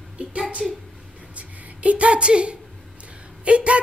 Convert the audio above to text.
イタチイタチイタ。